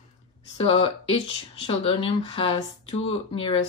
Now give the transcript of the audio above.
So each Sheldonium has two nearest